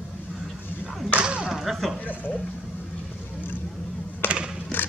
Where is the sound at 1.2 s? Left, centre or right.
Centre.